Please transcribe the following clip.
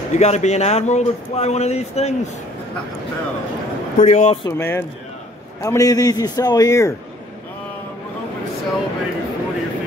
You got to be an admiral to fly one of these things? No. Pretty awesome, man. Yeah. How many of these you sell a year? We're hoping to sell maybe 40 or